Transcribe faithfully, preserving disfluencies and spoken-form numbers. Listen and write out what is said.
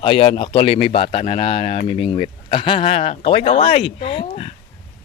Ayan, actually may bata na na namimingwit. Kaway kaway.